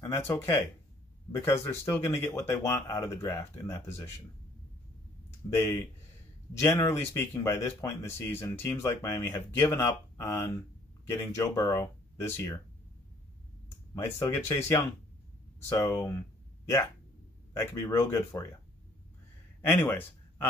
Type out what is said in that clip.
And that's okay, because they're still going to get what they want out of the draft in that position. They, generally speaking, by this point in the season, teams like Miami have given up on getting Joe Burrow this year. Might still get Chase Young. So, yeah, that could be real good for you. Anyways,